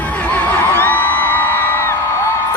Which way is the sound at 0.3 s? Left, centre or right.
Centre.